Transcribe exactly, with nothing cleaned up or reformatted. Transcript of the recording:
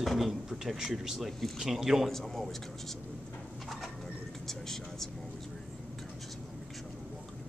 It mean protect shooters? Like you can't, you don't want. I'm always, I'm always conscious of it. When I go to contest shots, I'm always very conscious about making sure I don't walk on the